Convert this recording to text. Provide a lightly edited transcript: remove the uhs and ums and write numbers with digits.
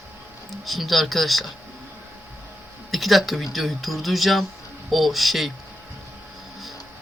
Şimdi arkadaşlar, 2 dakika videoyu durduracağım. O şey.